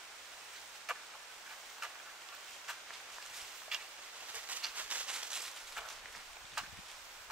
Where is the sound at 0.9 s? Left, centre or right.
Centre.